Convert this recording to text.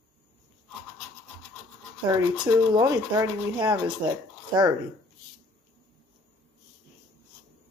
32. The only 30 we have is that 30.